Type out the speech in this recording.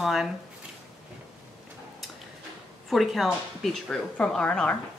On 40 count Beach Brew from R&R.